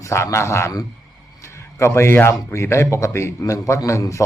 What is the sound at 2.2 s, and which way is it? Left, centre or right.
A man's voice, left.